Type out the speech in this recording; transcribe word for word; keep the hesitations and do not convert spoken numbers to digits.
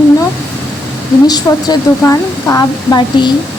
বিভিন্ন জিনিসপত্রের দোকান, কাপ বাটি।